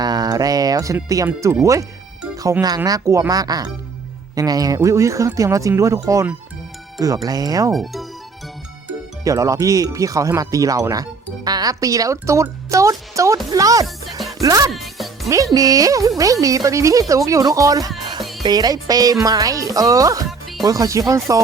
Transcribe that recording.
แล้วฉันเตรียมจุดเว้ยเขางางน่ากลัวมากอ่ะ ยังไงยังไงอุ้ยอุ้ยเครื่องเตรียมแล้วจริงด้วยทุกคน เกือบแล้ว เดี๋ยวเรารอพี่เขาให้มาตีเรานะตีแล้วจุดจุดจุดเลิศเลิศวิ่งหนีวิ่งหนีตอนนี้พี่ที่จุกอยู่ทุกคน เปได้เปไหมเออโอ้ยขอชิฟอนโซ